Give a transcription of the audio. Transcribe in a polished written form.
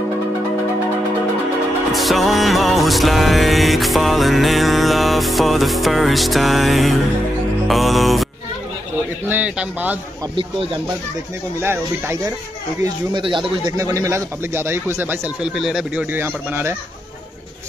It's almost like falling in love for the first time. All over. तो इतने time बाद public को जानवर देखने को मिला है, वो भी टाइगर, क्योंकि इस जू में तो ज़्यादा कुछ देखने को नहीं मिला, तो पब्लिक ज़्यादा ही खुश है भाई, सेल्फी वेल्फी ले रहे हैं, वीडियो वीडियो यहाँ पर बना रहे हैं।